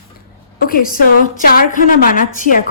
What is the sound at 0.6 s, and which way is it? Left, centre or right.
A woman's voice, left.